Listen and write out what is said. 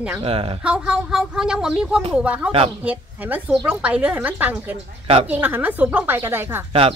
หยัง เฮายังบ่มีความรู้ว่าเฮาต้องเฮ็ดให้มันสุบลงไปหรือให้มันตั้งขึ้น ครับ ความจริงแล้วให้มันสุบลงไปก็ได้ค่ะ ครับ